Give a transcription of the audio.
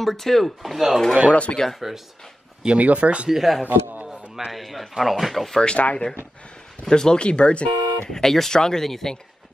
Number 2. No way. What else we got? First. You want me to go first? Yeah. Oh man. I don't want to go first either. There's low-key birds in. Hey, you're stronger than you think.